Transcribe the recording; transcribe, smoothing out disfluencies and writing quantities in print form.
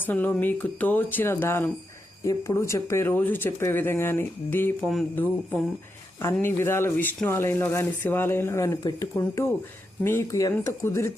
మీకు తోచిన దానం ఎప్పుడూ చెప్పే రోజు చెప్పే విధంగానే దీపం ధూపం అన్ని విధాల విష్ణు ఆలయంలో కానీ శివాలయంలో కానీ పెట్టుకుంటూ మీకు ఎంత కుదిరితే.